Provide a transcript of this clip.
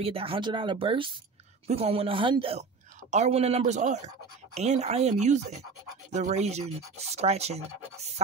We get that $100 burst, we gonna win a hundo. Our winning numbers are, and I am using the Raging, Scratching,